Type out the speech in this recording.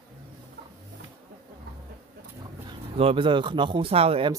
Rồi bây giờ nó không sao rồi em.